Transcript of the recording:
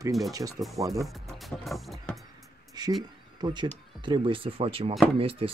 Prinde această coadă și tot ce trebuie să facem acum este.